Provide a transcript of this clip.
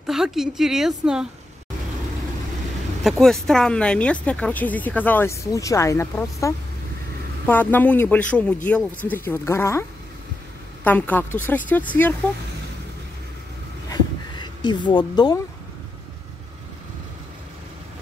Так интересно. Такое странное место. Я, короче, здесь оказалась случайно просто. По одному небольшому делу. Вот смотрите, вот гора. Там кактус растет сверху. И вот дом.